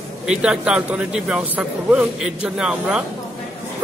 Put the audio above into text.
এইটা একটা অল্টারনেটিভ ব্যবস্থা করবো এবং এর জন্য আমরা।